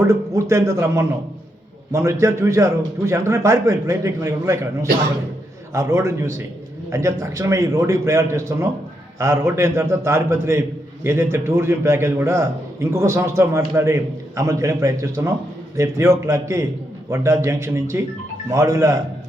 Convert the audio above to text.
Road పూర్తయిన తర్వాత రమ్మన్నాం. మొన్న వచ్చారు, చూశారు, చూసి వెంటనే పారిపోయారు. ఫ్లైట్ ఎక్కి మరి ఉండలే ఇక్కడ నిమిషం ఆగలేదు ఆ రోడ్డుని చూసి. అంటే తక్షణమే ఈ రోడ్డుకి ప్రయారిటీ ఇస్తున్నాం. ఆ రోడ్డు అయిన తర్వాత తాడిపత్రి ఏదైతే టూరిజం ప్యాకేజ్ కూడా ఇంకొక సంస్థ మాట్లాడి అమలు చేయడానికి ప్రయత్నిస్తున్నాం. రేపు 3 o'clockకి వడ్డా జంక్షన్ నుంచి మాడుగుల.